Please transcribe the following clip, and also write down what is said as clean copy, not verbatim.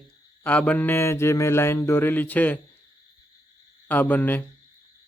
આ બંને જે મેં લાઈન દોરેલી છે, આ બંને.